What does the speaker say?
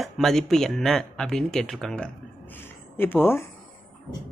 மதிப்பு என்ன அப்படின்னு கேட்டிருக்காங்க. இப்போது